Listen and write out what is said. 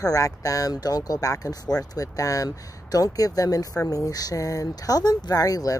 Correct them. Don't go back and forth with them. Don't give them information. Tell them very little.